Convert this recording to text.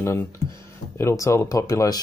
And it'll tell the population.